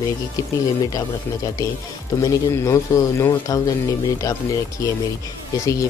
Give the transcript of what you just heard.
कि कितनी लिमिट आप रखना चाहते हैं। तो मैंने जो 9,000 लिमिट आपने रखी है मेरी, जैसे ये।